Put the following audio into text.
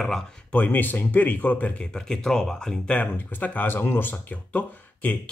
Poi messa in pericolo perché? Perché trova all'interno di questa casa un orsacchiotto che